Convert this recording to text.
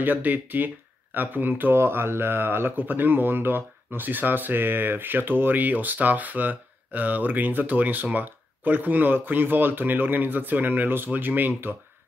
Gli addetti appunto alla Coppa del Mondo, non si sa se sciatori o staff, organizzatori, insomma qualcuno coinvolto nell'organizzazione o nello svolgimento.